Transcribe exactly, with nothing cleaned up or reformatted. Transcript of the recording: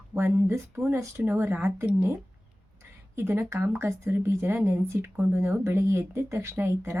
ಒಂದು ಸ್ಪೂನಷ್ಟು ನಾವು ರಾತ್ರಿಯೇ ಇದನ್ನು ಕಾಮ ಕಸ್ತೂರಿ ಬೀಜನ ನೆನೆಸಿಟ್ಕೊಂಡು ನಾವು ಬೆಳಗ್ಗೆ ಎದ್ದ ತಕ್ಷಣ ಈ ಥರ.